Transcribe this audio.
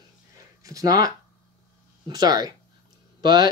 If it's not, I'm sorry. But